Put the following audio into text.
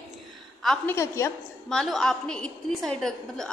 आपने क्या किया, मान लो आपने इतनी साइड मतलब।